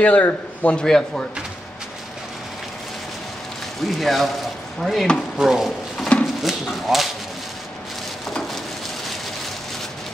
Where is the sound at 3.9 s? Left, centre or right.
Centre.